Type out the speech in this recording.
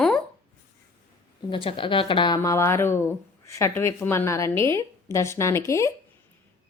ఇంకా చక్కగా అక్కడ మా వారు షర్టు విప్పమన్నారండి దర్శనానికి.